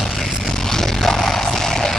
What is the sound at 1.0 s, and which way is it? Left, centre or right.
Music, centre.